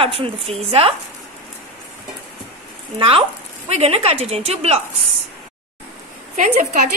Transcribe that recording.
Out from the freezer. Now we're going to cut it into blocks. Friends, I've cut